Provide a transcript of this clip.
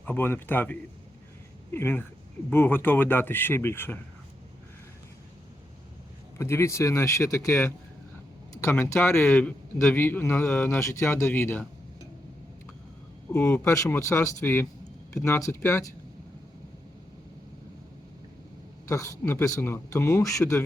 Або не питав, і він був готовий дати ще більше. Подивіться на ще таке коментарі на життя Давіда. У першому царстві 15.5 так написано: тому що Давид